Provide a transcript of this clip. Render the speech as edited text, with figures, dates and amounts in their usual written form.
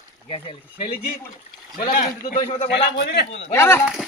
घ्या शैलीजी. शैलीजी, बोला तुम्ही, दोन शब्द बोला. बोला, बोला.